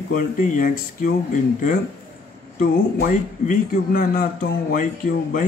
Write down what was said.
Equal to x cube into 2 y. V கியூப்னா என்ன அர்த்தம்? Y cube by.